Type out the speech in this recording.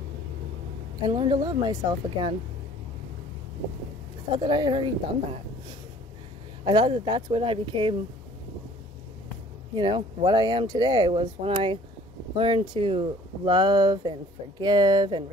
And learn to love myself again. I thought that I had already done that. I thought that that's when I became, what I am today, was when I learned to love and forgive and